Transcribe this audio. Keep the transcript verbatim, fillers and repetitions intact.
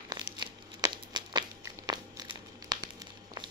(no speech)